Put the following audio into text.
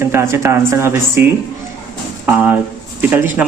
আছে, তার আনসার হবে সি। আর 43 নম্বর।